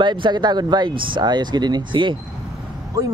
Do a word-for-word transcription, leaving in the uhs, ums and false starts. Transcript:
Vibes sa kita, good vibes. Ayos gid ini. Sige. Uy.